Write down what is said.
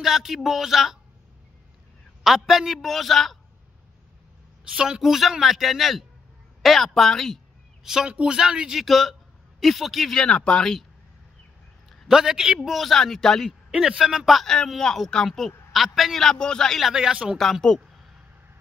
Gars qui boza, à peine il boza, son cousin maternel est à Paris. Son cousin lui dit que il faut qu'il vienne à Paris. Donc, il boza en Italie. Il ne fait même pas un mois au campo. À peine il a boza, il avait déjà son campo.